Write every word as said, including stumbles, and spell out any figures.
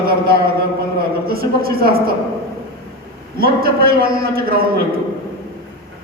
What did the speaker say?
हजार, दहा हजार, पंधरा हजार जसे बक्षीस असतात, मग त्या पैलवानांना ते ग्राउंड मिळतो.